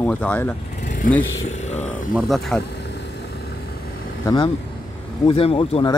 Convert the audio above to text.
وتعالى، مش مرضات حد. تمام. وزي ما قلت وأنا.